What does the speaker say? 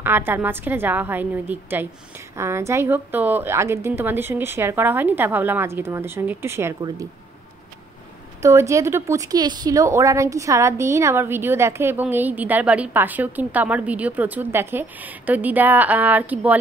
আর তার মাঝখানে যাওয়া হয়নি ওই দিকটাই। যাই হোক, তো আগের দিন তোমাদের সঙ্গে শেয়ার করা হয়নি, তা ভাবলাম আজকে তোমাদের সঙ্গে একটু শেয়ার করে দিই। তো যে দুটো পুচকি এসেছিলো ওরা নাকি সারাদিন আমার ভিডিও দেখে এবং এই দিদার বাড়ির পাশেও কিন্তু আমার ভিডিও প্রচুর দেখে। তো দিদা আর কি বলে।